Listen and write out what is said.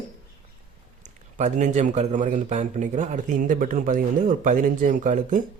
15.75 இருக்கிற மாதிரி வந்து பிளான் பண்ணிக்கிறோம். அடுத்து இந்த பெட்ரூம் பார்த்தீங்கன்னா வந்து ஒரு 15.75க்கு.